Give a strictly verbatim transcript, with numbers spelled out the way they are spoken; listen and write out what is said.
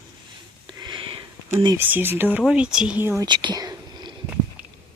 Вони всі здорові, ці гілочки.